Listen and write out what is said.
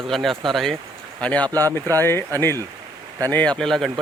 गाणे असणार आहे. आणि आपला हा मित्र आहे अनिल, त्याने आपल्याला गणपती.